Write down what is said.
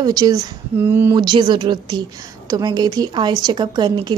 Which is मुझे ज़रूरत थी, तो मैं गई थी आइज़ चेकअप करने के।